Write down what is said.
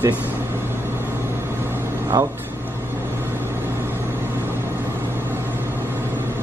This out.